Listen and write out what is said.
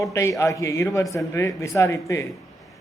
கோட்டை ஆகிய இருவர் சென்று விசாரித்து.